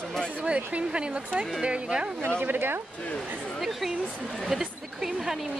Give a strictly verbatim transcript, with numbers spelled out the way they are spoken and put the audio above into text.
This is what the cream honey looks like. There you go. I'm gonna give it a go. This is the creams. This is the cream honey we